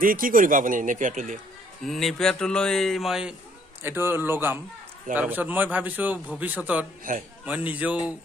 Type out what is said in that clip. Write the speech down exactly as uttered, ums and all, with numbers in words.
দি কি কৰিব আপুনি নেপিয়াৰটো দি? নেপিয়াৰটো লৈ মই এইটো লগাম। তাৰপিছত মই ভাবিছো ভৱিষ্যতত হয় মই নিজেও।